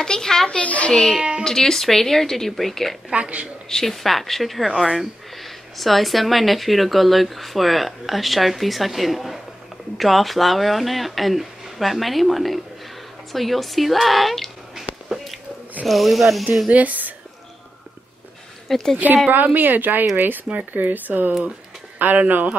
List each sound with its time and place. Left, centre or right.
0.0 s speech: centre
0.7 s a child's voice: left
1.4 s speech: centre
3.1 s speech: right
3.6 s speech: centre
15.0 s a sound: centre
15.8 s speech: centre
16.7 s speech: right
18.7 s speech: centre
19.4 s speech: right